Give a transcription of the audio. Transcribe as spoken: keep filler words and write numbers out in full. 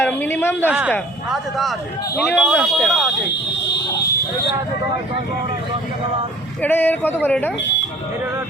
Minimum দশটা। আছে, তা আছে। মিনিমাম দশটা। আছে। এইটা আছে দশ, দশ বারোটা, দশটা কালার। এটা এর কত করে এটা? এটা।